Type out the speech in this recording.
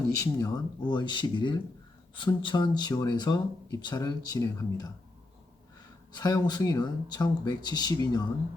20년 5월 11일 순천지원에서 입찰을 진행합니다. 사용 승인은 1972년